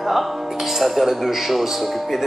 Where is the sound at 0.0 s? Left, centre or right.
Centre.